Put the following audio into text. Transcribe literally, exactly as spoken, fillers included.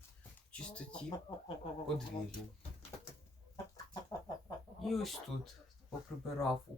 В чистоті подвір'я. І ось тут поприбирав.